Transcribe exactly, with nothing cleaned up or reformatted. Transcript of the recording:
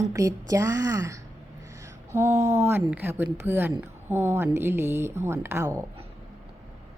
อังกฤษจ้า ฮ้อนค่ะเพื่อนๆฮ้อนอีหลีฮ้อนเอา